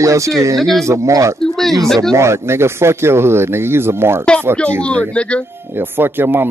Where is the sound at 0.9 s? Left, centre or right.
Right.